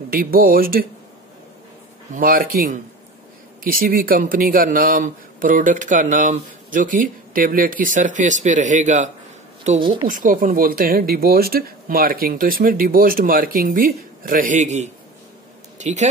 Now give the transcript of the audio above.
डिबोज्ड marking, किसी भी company का नाम, प्रोडक्ट का नाम जो कि टेबलेट की सरफेस पे रहेगा तो वो उसको अपन बोलते हैं डिबोज्ड मार्किंग। तो इसमें डिबोज्ड मार्किंग भी रहेगी, ठीक है।